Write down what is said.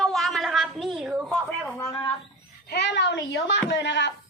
ก็วางมาแล้วครับ นี่คือคอกแพะของเรานะครับ แพะเราเนี่ยเยอะมากเลยนะครับ